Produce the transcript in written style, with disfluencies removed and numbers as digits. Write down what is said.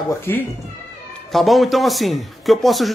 Água aqui, tá bom? Então assim, o que eu posso ajudar.